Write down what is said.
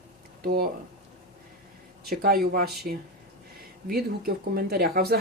То чекаю ваші відгуки в коментарях. А взагалі